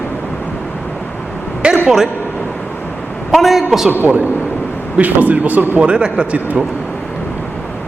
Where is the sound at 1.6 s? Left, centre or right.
Right.